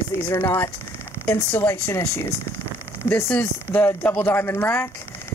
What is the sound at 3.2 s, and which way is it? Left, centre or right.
Speech, left.